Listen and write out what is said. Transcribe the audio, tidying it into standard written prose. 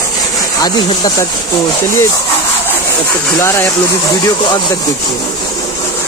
आधी घंटा तक। तो चलिए तब तक धुला रहा है, आप लोग इस वीडियो को अंत तक देखिए।